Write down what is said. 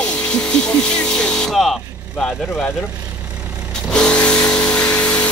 Fortissima! Vēderu, vēderu.